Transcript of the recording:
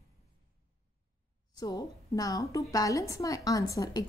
So now to balance my answer